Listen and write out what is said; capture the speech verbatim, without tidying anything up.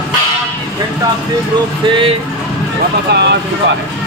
घंटा तीव्र रूप से बतासा आ चुका है।